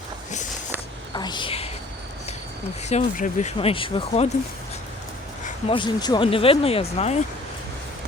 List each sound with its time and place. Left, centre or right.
1.1 s a sound: centre
2.9 s speech: left
5.6 s speech: centre